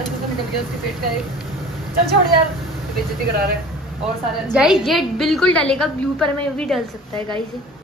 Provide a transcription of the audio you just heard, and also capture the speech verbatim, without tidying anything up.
तो निकल गया उसके पेट का एक। चल छोड़ यार, बेइज्जती करा रहे हैं। और सारे अच्छे गाइस ये बिल्कुल डलेगा, ब्लू पर में भी डल सकता है गाइस।